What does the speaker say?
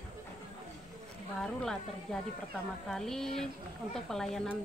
Barulah terjadi pertama kali untuk pelayanan.